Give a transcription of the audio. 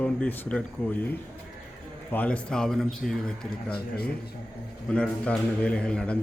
தோன்றீஸ்வரர் கோயில் பாலஸ்தாபனம் செய்து வைத்திருக்கிறார்கள். புனருத்தாரண வேலைகள் நடந்து.